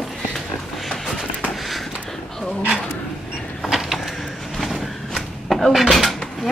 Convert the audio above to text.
Oh. Oh.